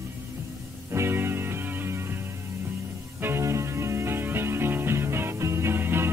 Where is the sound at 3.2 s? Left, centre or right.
Right.